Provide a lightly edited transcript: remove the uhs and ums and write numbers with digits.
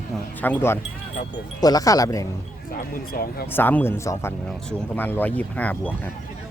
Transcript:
ช้างอุดร ครับผม เปิดราคาอะไรไปเนี่ย 32,000ครับ 32,000สูงประมาณ125บวกนะครับ